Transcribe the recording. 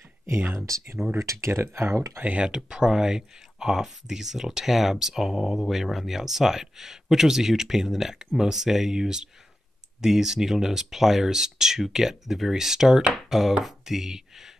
And in order to get it out, I had to pry off these little tabs all the way around the outside, which was a huge pain in the neck. Mostly I used these needle nose pliers to get the very start of the